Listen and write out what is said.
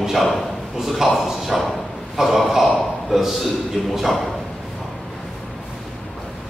效果，不是靠腐蚀效果，它主要靠的是研磨效果。